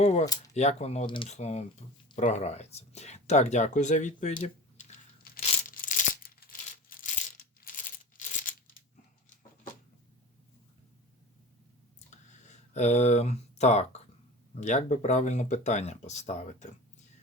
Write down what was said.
Як воно, одним словом, програється. Так, дякую за відповіді. Так, як би правильно питання поставити?